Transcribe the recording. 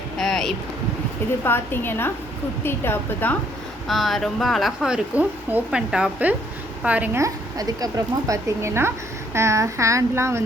இது பார்த்தீங்கன்னா குர்த்தி டாப்பு தான். ரொம்ப அழகாக இருக்கும். ஓப்பன் டாப்பு பாருங்கள். அதுக்கப்புறமா பார்த்தீங்கன்னா ஹேண்ட்லாம் வந்து.